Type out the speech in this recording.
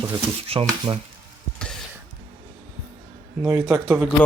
Trochę tu sprzątnę. No i tak to wygląda.